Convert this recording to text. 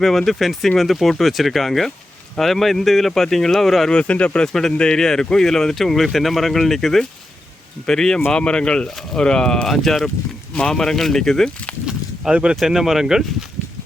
வந்து ஃபென்சிங் வந்து போட்டு வச்சுருக்காங்க. அதே மாதிரி இந்த இதில் பார்த்தீங்கன்னா ஒரு 60 சென்ட் அப்ராக்சிமேட் இந்த ஏரியா இருக்கும். இதில் வந்துட்டு உங்களுக்கு தென்னை மரங்கள் நிற்குது, பெரிய மாமரங்கள் ஒரு 5-6 மாமரங்கள் நிற்குது. அதுக்கப்புறம் தென்னை மரங்கள்.